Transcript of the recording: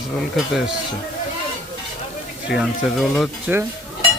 Role খেতে এসছে। শ্রেয়াংশের role হচ্ছে।